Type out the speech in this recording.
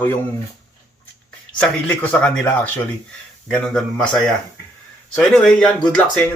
Yung sarili ko sa kanila actually. Ganun, ganun, masaya. So anyway, yan, good luck sa inyo.